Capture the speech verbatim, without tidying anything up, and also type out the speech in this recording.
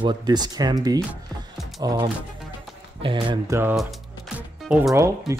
What this can be. Um, and uh, overall, you